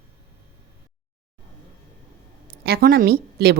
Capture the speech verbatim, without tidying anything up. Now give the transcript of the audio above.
এখন আমি লেবু।